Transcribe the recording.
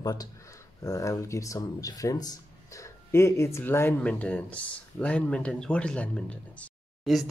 But I will give some reference. A is line maintenance. Line maintenance, what is line maintenance? Is